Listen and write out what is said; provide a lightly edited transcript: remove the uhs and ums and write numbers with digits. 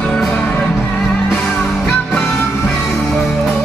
Come on, people.